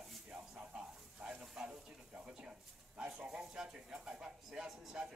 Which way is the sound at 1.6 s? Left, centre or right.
Centre.